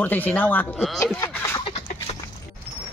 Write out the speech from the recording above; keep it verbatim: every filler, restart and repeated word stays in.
Sinawa.